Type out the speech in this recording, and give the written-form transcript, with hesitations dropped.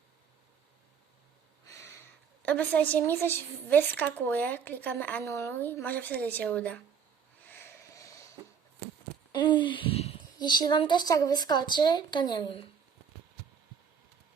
Dobra, słuchajcie, mi coś wyskakuje. Klikamy anuluj. Może wtedy się uda. Jeśli wam też tak wyskoczy, to nie wiem.